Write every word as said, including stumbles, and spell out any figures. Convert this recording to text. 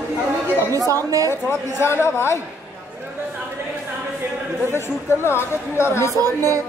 अपने सामने। थोड़ा पीछे आना भाई, इधर से शूट करना, आगे क्यों जा रहा है? अपने सामने।